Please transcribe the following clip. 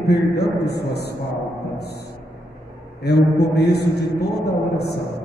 Perdão de suas faltas. É o começo de toda a oração.